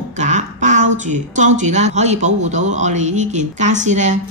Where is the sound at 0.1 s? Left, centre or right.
Right.